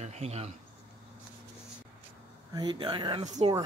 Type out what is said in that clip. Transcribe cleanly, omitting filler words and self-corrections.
Hang on. Right down here on the floor.